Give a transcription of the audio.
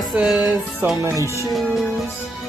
Dresses, so many shoes.